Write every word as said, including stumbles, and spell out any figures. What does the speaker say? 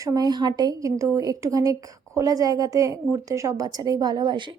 সময় হাঁটে, কিন্তু একটুখানি খোলা জায়গাতে ঘুরতে সব বাচ্চারাই ভালোবাসে।